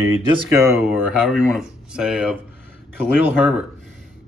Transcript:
A disco, or however you want to say, of Khalil Herbert.